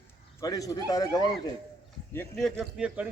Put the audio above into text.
કડી સુધી તારે જવાનું છે. એકની એક વ્યક્તિએ કડી.